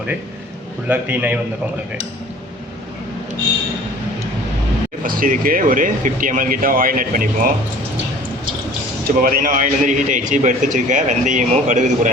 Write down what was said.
ஃபுல்லாக க்ளீன் ஆகி வந்துடும் உங்களுக்கு. ஃபஸ்ட்டு இதுக்கு ஒரு 50 ml கிட்ட ஆயில் ஆட் பண்ணிப்போம். ஸோ இப்போ பார்த்தீங்கன்னா ஆயில் வந்து ஹீட் ஆகிடுச்சு. இப்போ எடுத்து வச்சிருக்க வெந்தயமும் கடுகு கூட.